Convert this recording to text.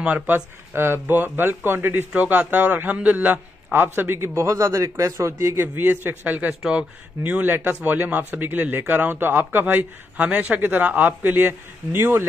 हमारे पास bulk quantity stock आता है और अल्हम्दुलिल्लाह आप सभी की बहुत ज़्यादा रिक्वेस्ट होती है कि VS textile का stock new latest volume आप सभी के लिए लेकर आऊँ। तो आपका भाई हमेशा की तरह आपके लिए न्यू।